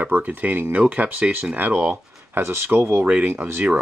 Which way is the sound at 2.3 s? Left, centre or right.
Right.